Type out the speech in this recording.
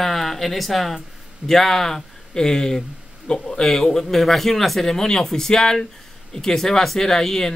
En esa ya, me imagino una ceremonia oficial que se va a hacer ahí.